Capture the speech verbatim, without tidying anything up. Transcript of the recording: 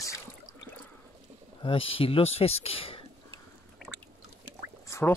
Det er kilosfisk. Flott.